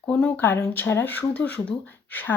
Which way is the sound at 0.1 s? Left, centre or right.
Left.